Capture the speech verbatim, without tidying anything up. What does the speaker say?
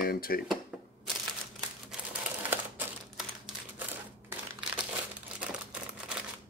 And tape.